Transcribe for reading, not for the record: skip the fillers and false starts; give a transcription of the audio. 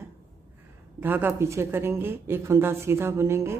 धागा पीछे करेंगे, एक फंदा सीधा बुनेंगे।